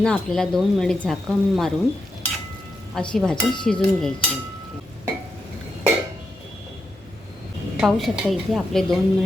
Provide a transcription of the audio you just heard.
आपल्याला 2 मिनिट झाकण मारून अशी भाजी शिजून घ्यायची. पाहू शकता, इथे आपले 2 मिनिट.